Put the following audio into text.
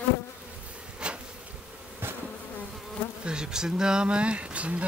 Takže přendáme.